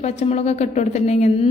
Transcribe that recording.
പച്ചമുളകൊക്കെ ഇട്ട് കൊടുത്തിട്ടുണ്ടെങ്കിൽ.